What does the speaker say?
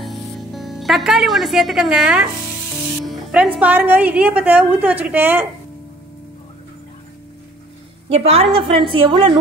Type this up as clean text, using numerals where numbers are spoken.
தக்காளி ஒன்று சேர்த்துக்கங்க. ஃப்ரெண்ட்ஸ் பாருங்க, இடியப்பத்தை ஊற்ற வச்சுக்கிட்டேன். இங்கே பாருங்க ஃப்ரெண்ட்ஸ், எவ்வளோ.